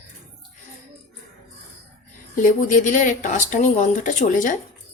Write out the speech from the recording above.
লেবু দিয়ে দিলে এর একটা আঁশটানি গন্ধটা চলে যায়।